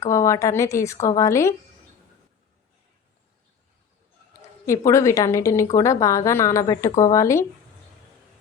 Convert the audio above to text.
ఎక్కువ వాటర్ని తీసుకోవాలి. ఇప్పుడు వీటన్నిటిని కూడా బాగా నానబెట్టుకోవాలి.